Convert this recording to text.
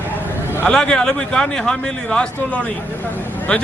అలాగే అలవి కాని హామీలు ఈ రాష్ట్రంలోని.